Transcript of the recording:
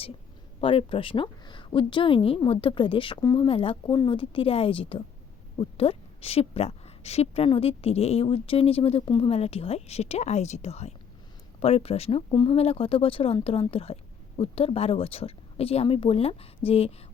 পরের প্রশ্ন, উজ্জয়িনী মধ্যপ্রদেশ কুম্ভমেলা কোন নদীর তীরে আয়োজিত? উত্তর শিপ্রা। শিপ্রা নদীর তীরে এই উজ্জয়িনী যে মধ্যে কুম্ভমেলাটি হয় সেটা আয়োজিত হয়। পরের প্রশ্ন, কুম্ভমেলা কত বছর অন্তর অন্তর হয়? উত্তর 12 বছর। ওই যে আমি বললাম যে